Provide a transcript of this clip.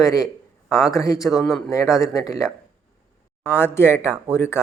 വരെ ആഗ്രഹിച്ചതൊന്നും നേടാതിരുന്നിട്ടില്ല. ആദ്യമായിട്ടാണ് ഒരു